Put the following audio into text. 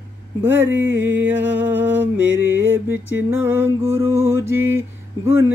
भरिया, मेरे बिच ना गुरु जी गुण।